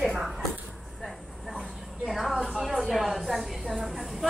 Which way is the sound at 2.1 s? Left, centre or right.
Centre.